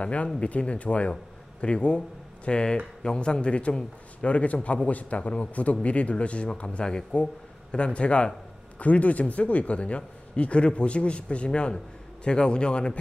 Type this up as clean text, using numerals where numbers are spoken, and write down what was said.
밑에 있는 좋아요, 그리고 제 영상들이 좀 여러 개 좀 봐보고 싶다 그러면 구독 미리 눌러주시면 감사하겠고, 그 다음에 제가 글도 지금 쓰고 있거든요. 이 글을 보시고 싶으시면 제가 운영하는